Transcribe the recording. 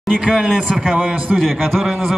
Уникальная цирковая студия, которая называется.